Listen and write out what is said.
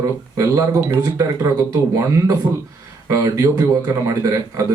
ಎಲ್ಲರಿಗೂ music director ಗೊತ್ತು. Wonderful DOP work ಅನ್ನು ಮಾಡಿದ್ದಾರೆ. ಅದು.